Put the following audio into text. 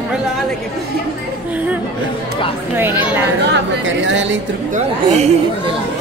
Quería el instructor.